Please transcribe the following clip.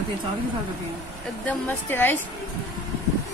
चावल के साथ होती है। एकदम मस्त है गाइस।